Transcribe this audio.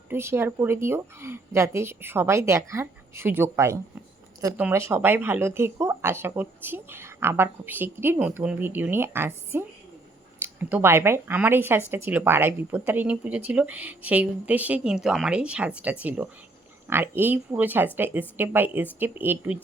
একটু শেয়ার করে দিও, যাতে সবাই দেখার সুযোগ পায়। তো তোমরা সবাই ভালো থেকো, আশা করছি আবার খুব শীঘ্রই নতুন ভিডিও নিয়ে আসছি। তো বাই বাই। আমার এই সাজটা ছিল পাড়ায় বিপত্তারিণী পুজো ছিল, সেই উদ্দেশ্যেই কিন্তু আমার এই সাজটা ছিল। আর এই পুরো সাজটা step by step A to।